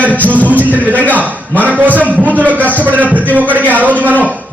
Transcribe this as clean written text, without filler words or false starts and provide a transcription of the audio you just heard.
సూచించిన విధంగా మన కోసం బూతులో కష్టపడిన ప్రతి ఒక్కరికి ఆ రోజు మనం.